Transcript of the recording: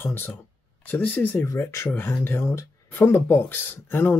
Console. So this is a retro handheld. From the box and on